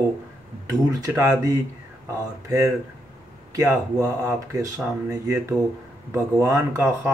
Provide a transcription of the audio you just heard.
धूल चटा दी। और फिर क्या हुआ आपके सामने, ये तो भगवान का।